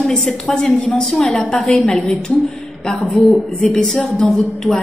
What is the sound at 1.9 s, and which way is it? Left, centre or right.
Speech, centre.